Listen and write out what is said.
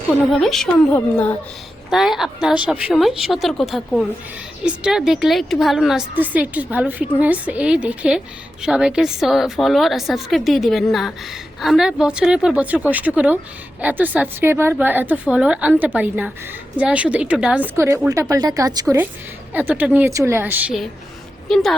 কোনোভাবে সম্ভব না। তাই আপনারা সবসময় সতর্ক থাকুন। স্টার দেখলে একটু ভালো নাচতেছে, একটু ভালো ফিটনেস, এই দেখে সবাইকে ফলোয়ার আর সাবস্ক্রাইব দিয়ে দিবেন না। আমরা বছরের পর বছর কষ্ট করেও এত সাবস্ক্রাইবার বা এত ফলোয়ার আনতে পারি না, যারা শুধু একটু ডান্স করে উল্টাপাল্টা কাজ করে এতটা নিয়ে চলে আসে। কিন্তু।